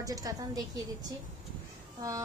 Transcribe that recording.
Georgette কাতান দেখিয়ে দিচ্ছি।